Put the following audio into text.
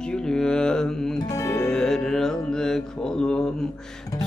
Gülüm kırıldı kolum.